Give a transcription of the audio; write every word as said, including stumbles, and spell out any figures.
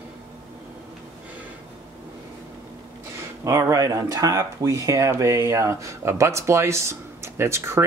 All right, on top we have a, uh, a butt splice that's crimped.